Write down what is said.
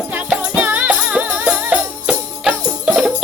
যাব না।